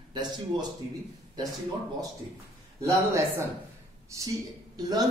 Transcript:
Does she watch TV? Does she not watch TV? Learn a lesson. She learn.